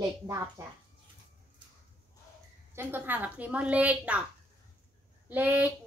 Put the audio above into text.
លេខ10ចា។ អញ្ចឹងគាត់ថាអ្នកគ្នាមកលេខ10 លេខ